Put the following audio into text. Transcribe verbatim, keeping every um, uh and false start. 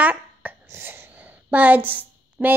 But it's made.